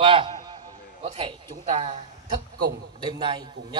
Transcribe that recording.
Và có thể chúng ta thức cùng đêm nay cùng nhau.